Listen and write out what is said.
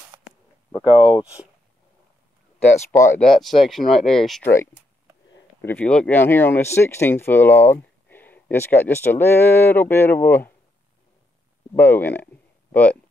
because that spot, that section right there is straight. But if you look down here on this 16-foot log, it's got just a little bit of a bow in it. But